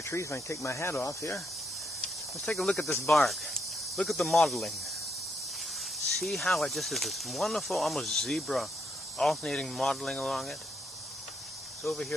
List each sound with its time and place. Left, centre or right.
0.0 s speech: left
2.0 s snake: centre
3.1 s cricket: centre
4.1 s speech: centre
6.1 s speech: centre
9.4 s speech: centre
9.7 s speech: centre
11.8 s speech: centre